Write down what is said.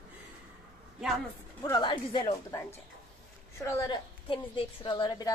Yalnız buralar güzel oldu bence. Şuraları temizleyip şuralara biraz.